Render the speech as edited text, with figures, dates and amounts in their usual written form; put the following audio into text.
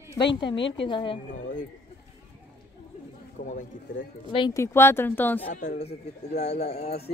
20,000 quizás sea. No, como 23. 24 entonces. Ah, pero así.